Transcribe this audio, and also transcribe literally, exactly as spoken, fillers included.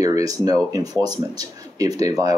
There is no enforcement if they violate.